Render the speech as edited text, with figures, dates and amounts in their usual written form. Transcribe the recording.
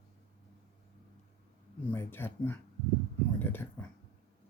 ไม่ชัดนะเอาจะชัดก่อน